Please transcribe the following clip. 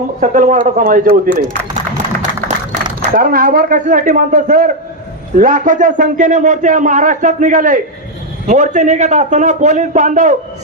सकल मराठा समाजाच्या वतीने. कारण आभार कशासाठी मानतो सर? लाखोच्या संख्येने मोर्चे महाराष्ट्रात निघाले. मोर्चे निघत असताना पोलीस बांधव.